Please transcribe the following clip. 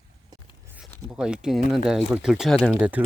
뭐가 있긴 있는데 이걸 들쳐야 되는데.